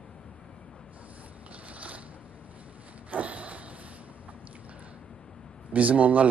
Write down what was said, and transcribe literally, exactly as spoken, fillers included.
Bizim onlarla